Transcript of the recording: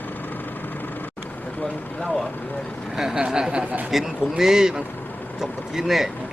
จะชวนกินเหล้าเหรอหรือไง กินพรุ่งนี้มันจบกฐินเนี่ย